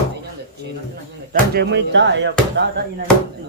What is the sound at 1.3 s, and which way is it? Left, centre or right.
Speech, right.